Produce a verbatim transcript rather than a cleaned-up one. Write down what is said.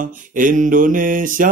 Indonesia.